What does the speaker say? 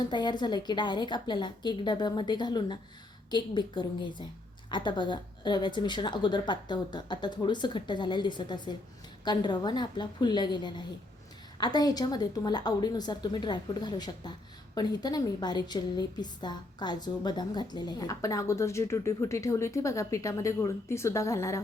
तयार झालं की डायरेक्ट आपल्याला केक डब्यामध्ये घालून ना केक बेक करून घ्यायचा आहे. आता बघा, रव्याचं मिश्रण अगोदर पातळ होतं, आता थोडंसं घट्ट झालेलं दिसत असेल, कारण रवा ना आपला फुलला गेलेला आहे. आता ह्याच्यामध्ये तुम्हाला आवडीनुसार तुम्ही ड्रायफ्रूट घालू शकता, पण इथं ना मी बारीक चिरलेले पिस्ता, काजू, बदाम घातलेले आहे. आपण अगोदर जी टुटी फुटी ठेवली होती बघा पिठामध्ये घोळून, ती सुद्धा घालणार आहोत.